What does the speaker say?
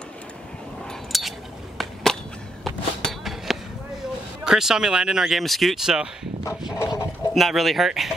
Chris saw me land in our game of scoot, so not really hurt.